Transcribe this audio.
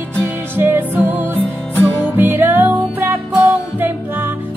De Jesus subirão para contemplar.